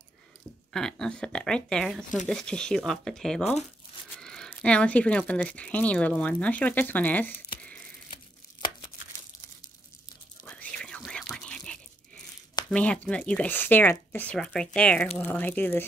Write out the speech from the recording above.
Alright, let's set that right there. Let's move this tissue off the table. Now let's see if we can open this tiny little one. Not sure what this one is. Let's see if we can open it one-handed. May have to let you guys stare at this rock right there while I do this.